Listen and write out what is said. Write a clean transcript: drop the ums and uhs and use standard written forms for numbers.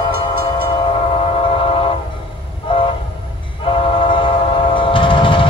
(no speech)